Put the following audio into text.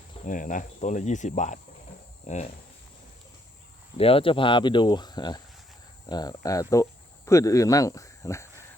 เออนะต้นละ20 บาท เออ เดี๋ยวจะพาไปดู ต้นพืชอื่นๆมั่งนะ